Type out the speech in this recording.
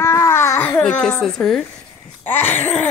The kisses hurt?